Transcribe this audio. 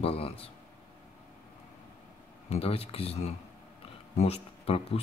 Баланс. Ну, давайте казино. Может, пропустим.